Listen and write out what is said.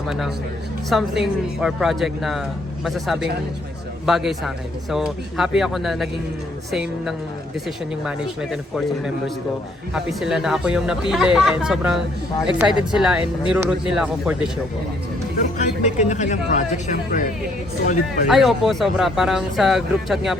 Ng something or project na masasabing bagay sa akin. So, happy ako na naging same ng decision yung management and of course yung members ko. Happy sila na ako yung napili and sobrang excited sila and niruroot nila ako for the show po. Pero kahit may kanya-kanyang project, syempre, solid pa rin. Ay, opo, sobra. Parang sa group chat nga.